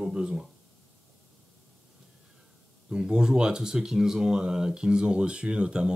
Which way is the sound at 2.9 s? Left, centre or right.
Centre.